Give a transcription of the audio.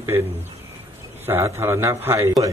เป็น สาธารณภัยด้วย